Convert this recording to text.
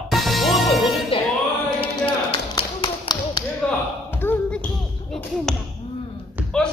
おっと、50点。おー、いいじゃん。どんだけ入れてんだ。